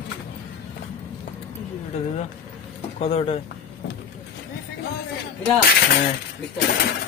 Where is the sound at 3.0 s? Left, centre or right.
Left.